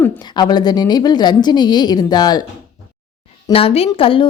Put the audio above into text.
அவளது நினைவில் ரஞ்சினியே இருந்தாள். நவீன் கல்லூரி.